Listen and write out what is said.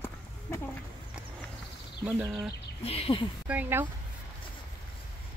Bye bye. Manda. Going now.